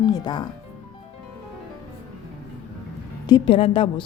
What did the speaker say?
합니다. 뒷 베란다 모습.